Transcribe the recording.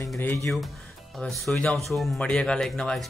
રહી ગયું. હવે સૂઈ જાઉં છું. મળીએ કાલે એક નવા.